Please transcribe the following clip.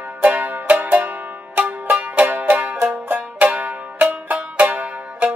(no speech)